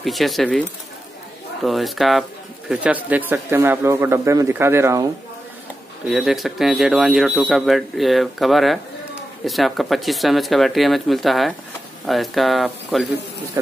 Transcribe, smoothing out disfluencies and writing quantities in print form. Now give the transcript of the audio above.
पीछे से भी। तो इसका आप फीचर्स देख सकते हैं, मैं आप लोगों को डब्बे में दिखा दे रहा हूँ। तो ये देख सकते हैं Z102 का कवर है। इसमें आपका 2500 mAh का बैटरी mAh मिलता है। और इसका आप क्वालिटी इसका।